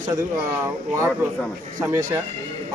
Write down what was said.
చదువు వాటర్ సమస్య.